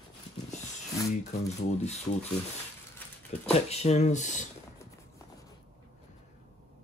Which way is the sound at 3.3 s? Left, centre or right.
Left.